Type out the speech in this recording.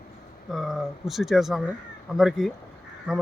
కృషి చేస్తాము. అందరికీ.